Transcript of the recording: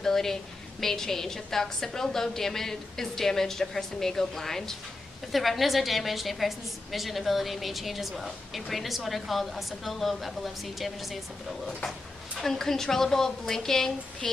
Ability may change. If the occipital lobe is damaged, a person may go blind. If the retinas are damaged, a person's vision ability may change as well. A brain disorder called occipital lobe epilepsy damages the occipital lobes. Uncontrollable blinking, pain.